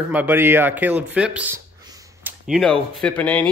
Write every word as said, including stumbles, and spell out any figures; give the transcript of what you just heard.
My buddy uh, Caleb Phipps, you know Fipp and Annie.